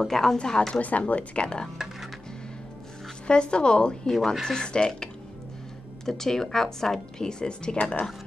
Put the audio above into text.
We'll get on to how to assemble it together. First of all, you want to stick the two outside pieces together.